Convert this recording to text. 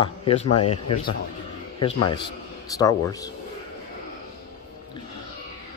Here's my Star Wars.